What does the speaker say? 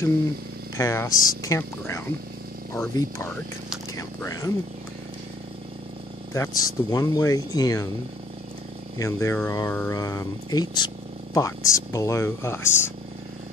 Pass Campground, RV Park, campground. That's the one way in, and there are 8 spots below us.